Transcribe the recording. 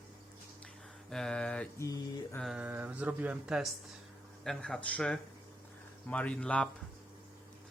I zrobiłem test NH3 Marine Lab.